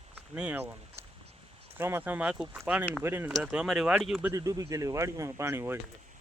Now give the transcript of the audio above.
નહીં આવવાનું. ચોમાસામાં આખું પાણી ભરીને જતું. અમારી વાડીઓ બધી ડૂબી ગયેલી, વાડીઓમાં પાણી હોય છે.